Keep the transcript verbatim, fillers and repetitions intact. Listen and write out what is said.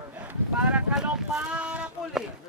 Παρακαλώ πάρα πολύ.